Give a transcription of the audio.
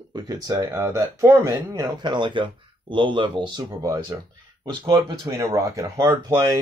We could say that foreman, kind of like a low-level supervisor, was caught between a rock and a hard place.